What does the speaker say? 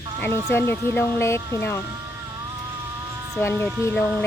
อันนี้สวนอยู่ที่โรงเล็กพี่น้อง สวนอยู่ที่โรง